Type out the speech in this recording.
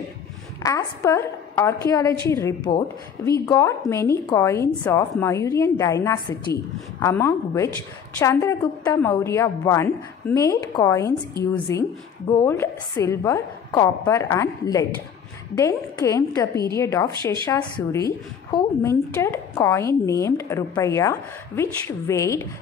As per archaeology report, we got many coins of Mauryan dynasty, among which Chandragupta Maurya I made coins using gold, silver, copper and lead. Then came the period of Sher Shah Suri, who minted coin named Rupaya, which weighed